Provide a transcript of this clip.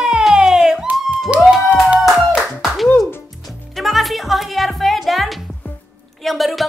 Terima kasih OIRV dan yang baru banget.